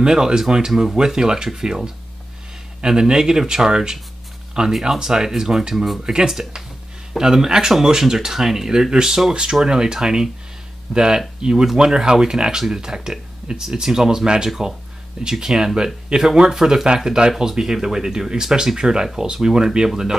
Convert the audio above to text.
Middle is going to move with the electric field, and the negative charge on the outside is going to move against it. Now the actual motions are tiny. They're so extraordinarily tiny that you would wonder how we can actually detect it. It seems almost magical that you can, but if it weren't for the fact that dipoles behave the way they do, especially pure dipoles, we wouldn't be able to notice.